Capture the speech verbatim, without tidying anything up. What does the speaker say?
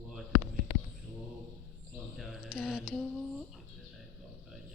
วจงมีความสุขความเจริญ สาธุ สิ่งใดความไป